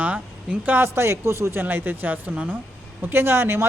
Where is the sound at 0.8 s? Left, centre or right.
Right.